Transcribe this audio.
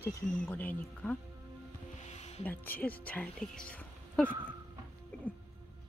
주는 거라니까. 나 취해서 자야 되겠어.